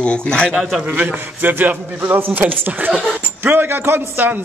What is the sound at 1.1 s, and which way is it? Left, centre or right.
A man's voice, right.